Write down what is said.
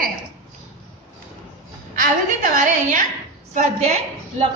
આવી રીતે તમારે અહીંયા સ્વાધ્યાય.